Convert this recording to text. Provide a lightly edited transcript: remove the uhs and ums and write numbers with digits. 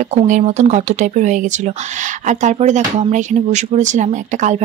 খোঙের মতন গর্ত টাইপের হয়ে গেছিলো। আর তারপরে দেখো আমরা এখানে বসে পড়েছিলাম একটা।